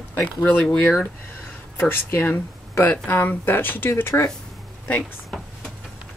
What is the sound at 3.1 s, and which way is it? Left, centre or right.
Speech, left.